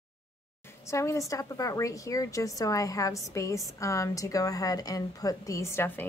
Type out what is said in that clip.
So I'm going to stop about right here just so I have space to go ahead and put the stuffing.